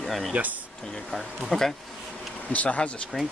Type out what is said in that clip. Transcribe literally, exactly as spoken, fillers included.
I mean, Yes. Can you get a card? Mm-hmm. Okay. And so how's the screen?